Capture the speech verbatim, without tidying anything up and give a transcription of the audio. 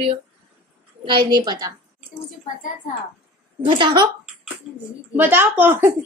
Guys नहीं पता, तो मुझे पता था। बताओ बताओ।